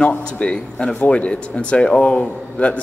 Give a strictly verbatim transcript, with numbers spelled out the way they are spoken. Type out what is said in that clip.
Not to be and avoid it and say, oh, let the